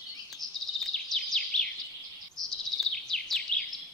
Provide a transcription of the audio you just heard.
(no speech)